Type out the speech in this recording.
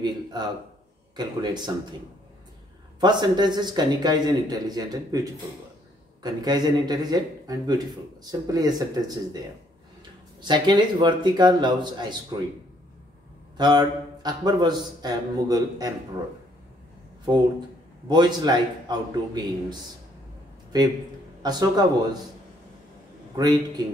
Will calculate something. First sentence is Kanika is an intelligent and beautiful girl. Kanika is an intelligent and beautiful girl. Simply a sentence is there. Second is Vartika loves ice cream. Third, Akbar was a Mughal emperor. Fourth, boys like outdoor games. Fifth, Asoka was great king.